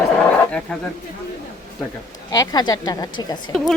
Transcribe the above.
1000 টাকা। 1000 টাকা, ঠিক আছে। ভুল।